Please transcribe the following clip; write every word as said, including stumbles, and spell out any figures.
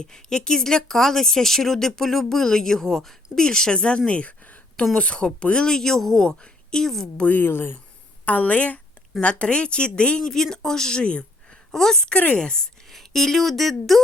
які злякалися, що люди полюбили його більше за них, тому схопили його і вбили. Але на третій день він ожив, воскрес, і люди